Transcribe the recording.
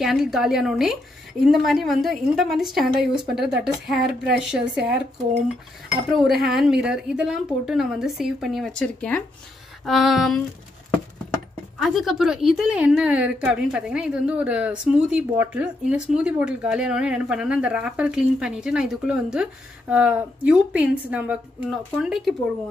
Candle காலியானோடனே இந்த மாதிரி ஸ்டாண்டாக use பண்ணுறது. That is hair brushes, hair comb, அப்புறம் ஒரு ஹேண்ட் மிரர், இதெல்லாம் போட்டு நான் வந்து சேவ் பண்ணி வச்சுருக்கேன். அதுக்கப்புறம் இதில் என்ன இருக்குது அப்படின்னு பார்த்தீங்கன்னா, இது வந்து ஒரு ஸ்மூதி பாட்டில். இந்த ஸ்மூதி பாட்டில் காலியானோடனே என்ன பண்ணேன்னா, அந்த ரேப்பர் க்ளீன் பண்ணிவிட்டு நான் இதுக்குள்ளே வந்து you pins நம்ம கொண்டைக்கு போடுவோம்.